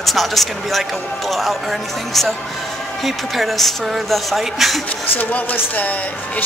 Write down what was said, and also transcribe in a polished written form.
It's not just going to be like a blowout or anything. So he prepared us for the fight. So what was the